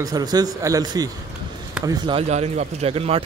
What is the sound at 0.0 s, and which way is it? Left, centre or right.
Speech, centre.